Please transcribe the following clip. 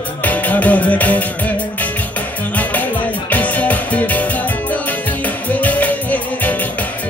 Above the birds, and the life disappear. But does it well.